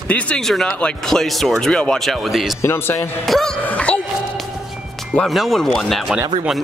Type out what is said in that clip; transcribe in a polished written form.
These things are not like play swords. We got to watch out with these. You know what I'm saying? Oh! Wow, no one won that one. Everyone